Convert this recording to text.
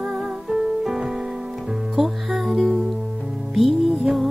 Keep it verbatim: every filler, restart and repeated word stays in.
小春日和。